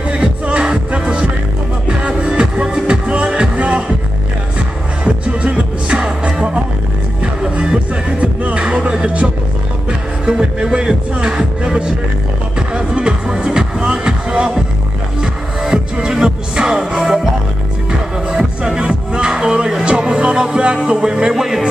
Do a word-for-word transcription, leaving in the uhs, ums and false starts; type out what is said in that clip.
Weigh a ton, never stray from my path. There's work to be done, and y'all, yes, the children of the sun, we're all in it together. We're second to none. Lord, all your troubles on my back. The weight may weigh a ton, never stray from my path. When there's work to be done, 'cause y'all, yes, the children of the sun, we're all in it together. We're second to none. Lord, all your troubles on our back. The weight may weigh a ton.